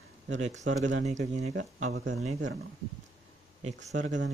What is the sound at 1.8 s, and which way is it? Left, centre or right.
Speech, right.